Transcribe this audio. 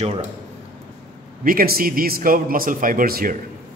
We can see these curved muscle fibers here.